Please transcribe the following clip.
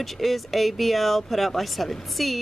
Which is a BL put out by 7C.